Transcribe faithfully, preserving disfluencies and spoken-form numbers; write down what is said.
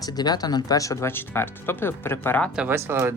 дев'яте нуль перше двадцять четвертого. Тобто препарати вислали.